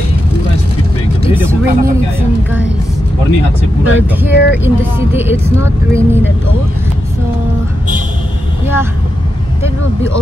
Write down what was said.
It's raining, guys. But here in the city, it's not raining at all. So yeah, that will be all.